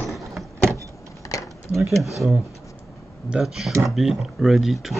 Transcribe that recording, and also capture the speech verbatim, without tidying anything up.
Okay, so that should be ready to